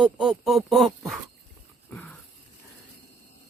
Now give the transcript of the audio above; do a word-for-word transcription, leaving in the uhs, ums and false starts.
Op, op, op, op.